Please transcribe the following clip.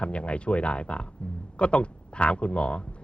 ทำยังไงช่วยได้เปล่า ก็ต้องถามคุณหมอ